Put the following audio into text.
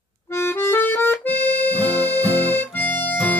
(no speech)